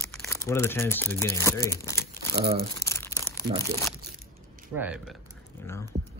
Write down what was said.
What are the chances of getting 3? Not good. Right, but, you know.